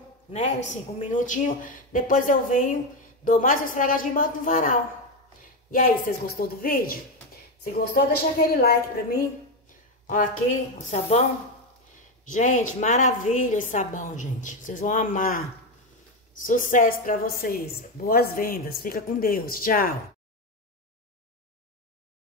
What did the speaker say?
né? Uns 5 minutinhos. Depois eu venho, dou mais uma esfregadinha e boto no varal. E aí, vocês gostou do vídeo? Se gostou, deixa aquele like pra mim. Ó aqui, o sabão. Gente, maravilha esse sabão, gente. Vocês vão amar. Sucesso pra vocês. Boas vendas. Fica com Deus. Tchau.